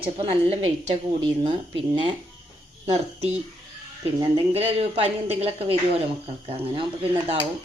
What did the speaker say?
കഴിച്ചപ്പോൾ നല്ല വെയിറ്റൊക്കെ കൂടിയിരുന്ന് പിന്നെ നിർത്തി. പിന്നെ എന്തെങ്കിലും ഒരു പനി എന്തെങ്കിലുമൊക്കെ വരുമല്ലോ മക്കൾക്ക്, അങ്ങനെ ആകുമ്പോൾ പിന്നെ ഇതാവും.